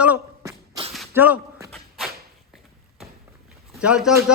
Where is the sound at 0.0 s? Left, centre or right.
Centre.